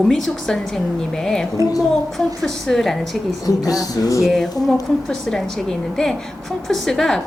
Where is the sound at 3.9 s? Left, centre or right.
Left.